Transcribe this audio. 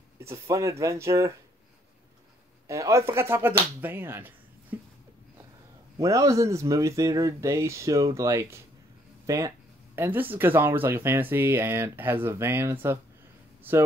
It's a fun adventure. And oh, I forgot to talk about the van. When I was in this movie theater, they showed like and this is because Onward's like a fantasy and has a van and stuff. So.